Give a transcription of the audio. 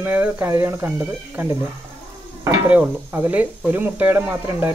കാര്യമാണ് കണ്ടത്, കണ്ടില്ലേ, അത്രയേ ഉള്ളൂ. അതിൽ ഒരു മുട്ടയുടെ മാത്രമേ ഉണ്ടായിരുന്നുള്ളൂ.